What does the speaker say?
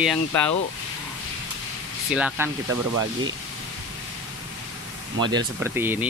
Yang tahu silakan kita berbagi model seperti ini.